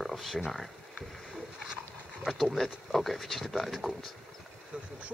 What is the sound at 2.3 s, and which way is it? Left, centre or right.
Speech, centre.